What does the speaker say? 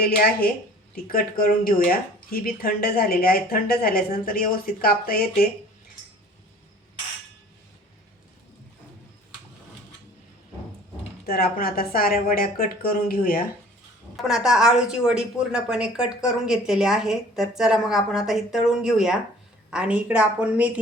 आहे ती कट करून घेऊया. ही बी थंड झालेली आहे. थंड झाल्यानंतर व्यवस्थित कापता येते. तर आपण आता साऱ्या वड्या कट करून घेऊया. आपण आता आळूची वडी पूर्णपणे कट करून घेतलेली आहे. तर चला मग आपण आता ही तळून घेऊया. आणि इकडं आपण मेथी.